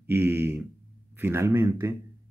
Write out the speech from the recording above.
Y finalmente,